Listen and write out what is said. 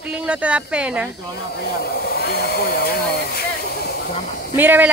Clean, no te da pena. Mire, ve.